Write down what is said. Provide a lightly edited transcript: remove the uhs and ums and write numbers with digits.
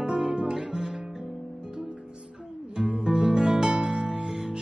Только вспомни.